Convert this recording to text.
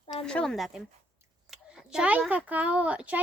Що вам дати? Чай, какао, чай.